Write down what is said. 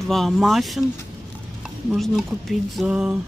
Два маффин можно купить за